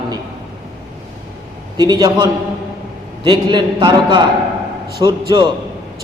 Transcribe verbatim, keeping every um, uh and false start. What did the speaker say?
তিনি যখন দেখলেন তারকা, সূর্য।